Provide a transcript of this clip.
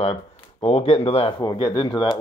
But we'll get into that when we get into that.